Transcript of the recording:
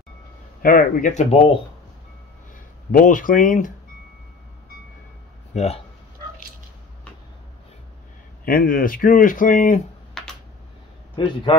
All right, we get the bowl. Bowl's clean. The end of the screw is clean. Here's the car.